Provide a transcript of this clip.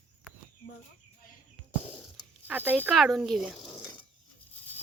आता हे काढून घेऊया.